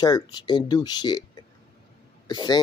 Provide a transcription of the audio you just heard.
Church and do shit. Saying.